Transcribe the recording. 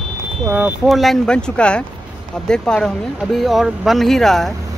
4 line बन चुका है, आप देख पा रहे होंगे, अभी और बन ही रहा है।